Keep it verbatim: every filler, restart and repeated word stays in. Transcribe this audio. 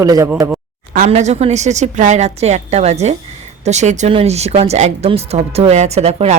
চলে যাব। আমরা যখন এসেছি প্রায় রাত্রে একটা বাজে, তো সেই জন্য নিশিগঞ্জ একদম স্তব্ধ হয়ে আছে। দেখো।